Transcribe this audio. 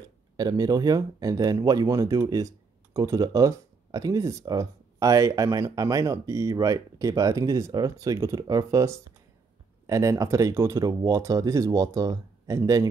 at the middle here, and then what you want to do is go to the earth. I think this is earth. I might not be right, okay, but I think this is earth. So you go to the earth first, and then after that you go to the water. This is water, and then you